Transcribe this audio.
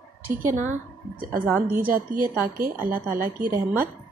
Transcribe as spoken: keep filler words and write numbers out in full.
ठीक है ना। अज़ान दी जाती है ताकि अल्लाह ताला की रहमत।